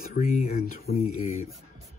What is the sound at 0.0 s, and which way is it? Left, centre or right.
Speech, left.